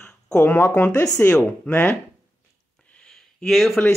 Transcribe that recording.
Como aconteceu, né? E aí eu falei.